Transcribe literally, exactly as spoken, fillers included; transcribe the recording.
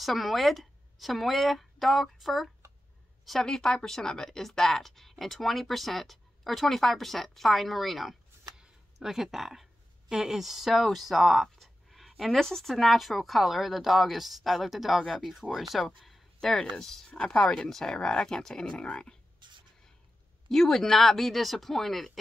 Samoyed, Samoyed dog fur. seventy-five percent of it is that, and twenty percent or twenty-five percent fine merino. Look at that. It is so soft. And this is the natural color. The dog is, I looked the dog up before, so there it is. I probably didn't say it right. I can't say anything right. You would not be disappointed.